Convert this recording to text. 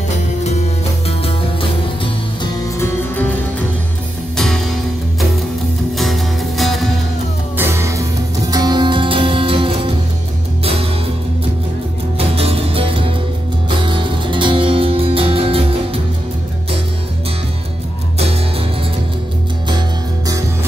(no speech)